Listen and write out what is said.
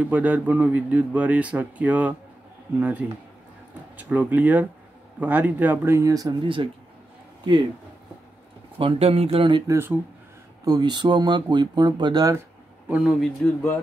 પદાર્થ પરનો વિદ્યુત ભાર એ શક્ય નથી. ચલો, ક્લિયર? તો આ રીતે આપણે અહીંયા સમજી શકીએ કે ક્વોન્ટમીકરણ એટલે શું? તો વિશ્વમાં કોઈ પણ પદાર્થ પરનો વિદ્યુત ભાર.